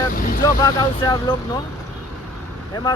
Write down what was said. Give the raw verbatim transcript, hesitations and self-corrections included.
બીજો ભાગ આવશે આ બ્લોગનો, એમાં.